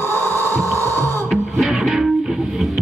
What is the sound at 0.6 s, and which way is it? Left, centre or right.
Music, left.